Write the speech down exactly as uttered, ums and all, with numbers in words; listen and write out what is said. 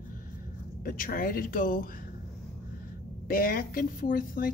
But try to go back and forth like